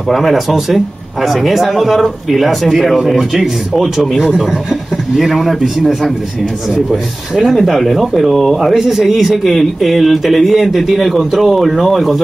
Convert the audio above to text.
Programa de las 11, hacen esa nota y la hacen pero de 8 minutos, ¿no? Llenan una piscina de sangre, sí, es verdad. Sí, pues. Es lamentable, ¿no? Pero a veces se dice que el televidente tiene el control, ¿no? El control.